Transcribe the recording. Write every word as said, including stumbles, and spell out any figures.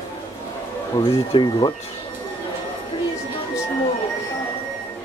On va visiter une grotte. Please don't smoke.